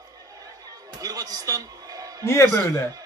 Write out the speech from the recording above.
Hırvatistan Niye böyle?